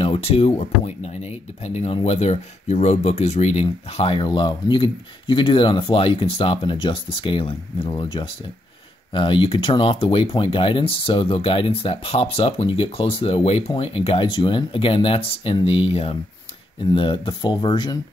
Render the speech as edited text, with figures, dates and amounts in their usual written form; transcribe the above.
02 or 0.98, depending on whether your roadbook is reading high or low. And you can do that on the fly. You can stop and adjust the scaling. It'll adjust it. You can turn off the waypoint guidance, so the guidance that pops up when you get close to the waypoint and guides you in. Again, that's in the full version.